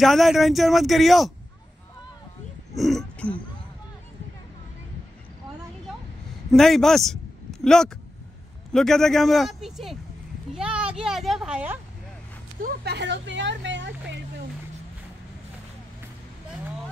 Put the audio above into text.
ज़्यादा एडवेंचर मत करियो। और आगे जाओ। नहीं बस, look look at the camera. पीछे या आगे आ जा भाया, तू पैरों पे और मैं आज पेड़ पे हूँ।